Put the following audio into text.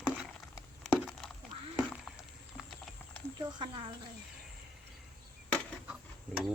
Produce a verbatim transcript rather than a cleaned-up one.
ว้าว เยอะขนาดเลย ดู